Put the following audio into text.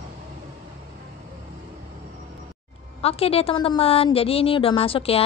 Oke deh teman-teman, jadi ini udah masuk ya.